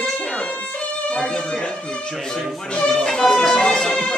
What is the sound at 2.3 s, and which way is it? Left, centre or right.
Speech, centre.